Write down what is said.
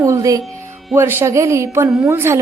मूल दे. वर्ष गेली पण मूल झालं.